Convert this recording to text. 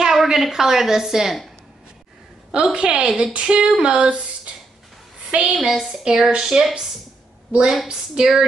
How we're going to color this in. Okay, the two most famous airships, blimps,